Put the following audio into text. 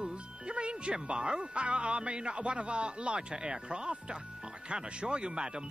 You mean Jimbo? I mean one of our lighter aircraft. I can assure you, madam,